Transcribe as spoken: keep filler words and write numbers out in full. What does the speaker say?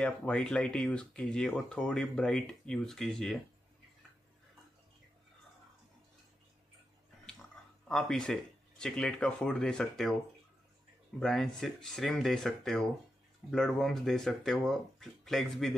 आप white light ही use कीजिए और थोड़ी ब्राइट यूज़ कीजिए। आप इसे चिकलेट का फूड दे सकते हो, ब्राइन श्रिम्प दे सकते हो, ब्लड वर्म्स दे सकते हो, फ्लेक्स भी।